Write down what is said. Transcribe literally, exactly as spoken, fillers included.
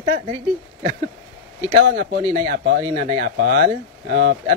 Ta, dali di. Ikaw ang apo ni Nay Apple, ni Nanay Apple. Uh,